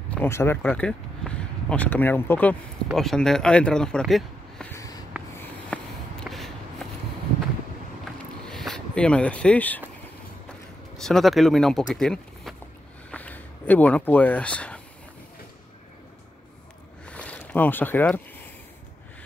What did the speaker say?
Vamos a ver por aquí. Vamos a caminar un poco. Vamos a adentrarnos por aquí. Y ya me decís. Se nota que ilumina un poquitín. Y bueno, pues vamos a girar.